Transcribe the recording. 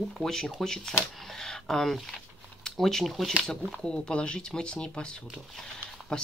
Губку очень хочется губку положить, мыть с ней посуду.